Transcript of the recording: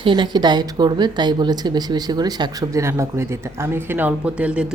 সে নাকি ডায়েট করবে, তাই বলেছে বেশি বেশি করে শাকসবজি রান্না করে দিতে। আমি এখানে অল্প তেল দিয়ে।